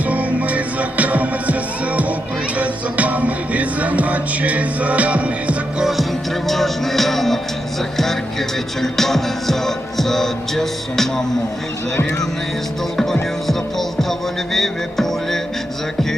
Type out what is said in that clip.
Суми, за храми, ЗСУ прийде за вами. І за ночі, і за рани, і за кожен тривожний ранок, за Харків і тюльпани, за Одесу, маму, за Рівне і Здолбунів, за Полтаву, Львів і полі, за Київ.